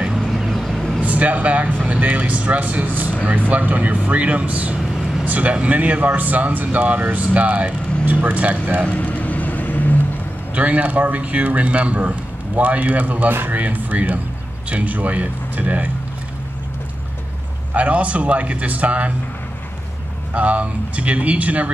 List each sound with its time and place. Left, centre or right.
0.4 s vehicle: centre
1.0 s a man's voice: right
8.8 s vehicle: left
10.5 s a man's voice: right
17.7 s a man's voice: right
20.3 s a man's voice: right